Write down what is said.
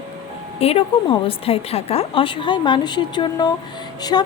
এরকম অবস্থায় থাকা অসহায় মানুষের জন্য সব।